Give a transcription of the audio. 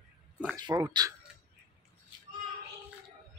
Nice boat.